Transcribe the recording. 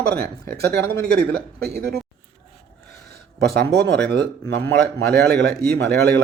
പറഞ്ഞത് എക്സാക്ട് കണക്കൊന്നും എനിക്കറിയത്തില്ല. അപ്പോൾ സംഭവം എന്ന് പറയുന്നത് നമ്മളെ മലയാളികളെ, ഈ മലയാളികളെ.